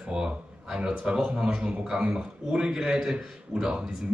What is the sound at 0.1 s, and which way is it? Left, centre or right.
A man's voice, centre.